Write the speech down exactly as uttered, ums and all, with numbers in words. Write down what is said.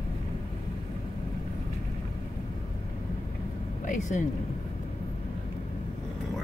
Bison.